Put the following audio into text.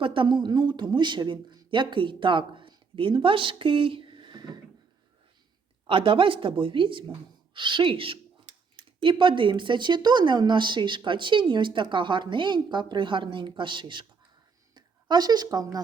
Ну, тому що він який? Так, він важкий. А давай з тобою візьмемо шишку. І подивимося, чи тоне у нас шишка, чи ні. Ось така гарненька, пригарненька шишка. А шишка у нас